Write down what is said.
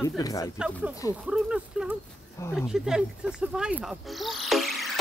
Dit begrijp ik ook nog een groene vloot. Dat je denkt dat is een weihout.